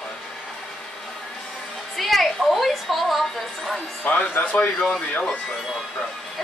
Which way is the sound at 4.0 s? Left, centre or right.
Left.